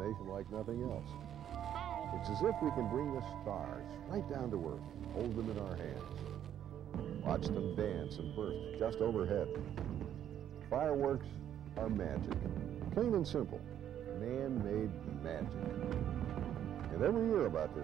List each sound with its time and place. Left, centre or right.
0.0 s speech: centre